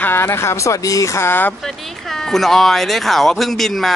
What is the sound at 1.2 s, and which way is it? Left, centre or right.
Speech, left.